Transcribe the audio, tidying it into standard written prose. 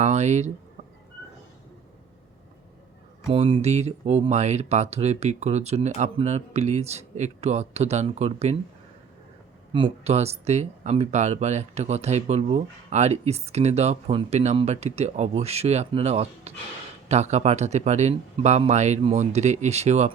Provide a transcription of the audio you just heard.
মায়ের মন্দির ও মায়ের পাথরের বিগ্রহের জন্য আপনারা প্লিজ একটু অর্থ দান করবেন মুক্ত হস্তে। আমি বারবার একটা কথাই বলবো, আর স্ক্রিনে দেওয়া ফোনপে নাম্বারটিতে অবশ্যই আপনারা টাকা পাঠাতে পারেন বা মায়ের মন্দিরে এসেও।